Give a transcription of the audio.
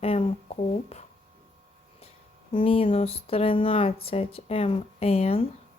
М куб мінус 13mn.